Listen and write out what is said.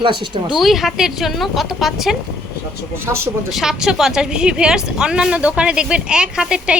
System আছে। দুই হাতের জন্য কত পাচ্ছেন? 750। 750। বেশি ভিউয়ার্স, অন্যান্য দোকানে দেখবেন এক হাতেরটাই।